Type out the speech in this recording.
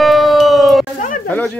Hello जी।